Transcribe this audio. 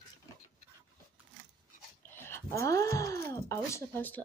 Oh, I was supposed to.